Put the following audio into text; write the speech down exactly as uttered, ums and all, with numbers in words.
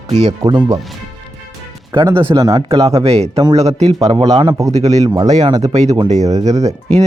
குடும்பம். கடந்த சில நாட்களாகவே தமிழகத்தில் பரவலான பகுதிகளில் மழையானது பெய்து கொண்டே வருகிறது. இந்த.